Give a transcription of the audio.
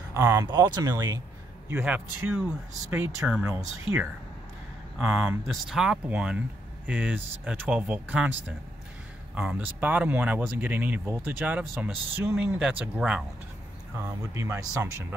But ultimately, you have two spade terminals here. This top one is a 12-volt constant. This bottom one I wasn't getting any voltage out of, so I'm assuming that's a ground, would be my assumption. But